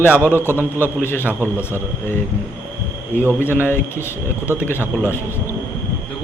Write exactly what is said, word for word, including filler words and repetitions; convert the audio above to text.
আবারও কদমতলা পুলিশের সাফল্য স্যার, এই- এই অভিযানে কি কোথা থেকে সাফল্য আসলো স্যার?